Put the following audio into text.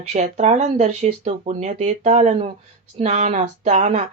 క్షేత్రాలను దర్శిస్తూ పుణ్యతీర్థాలను స్నాన స్థాన.